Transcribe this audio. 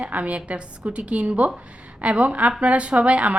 আমি একটা স্কুটি কিনবো এবং আপনারা সবাই আমার।